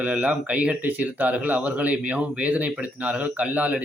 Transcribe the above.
எல்லாம் கைகட்டி சிரித்தார்கள். அவர்களை மிகவும் வேதனைப்படுத்தினார்கள். கல்லால்.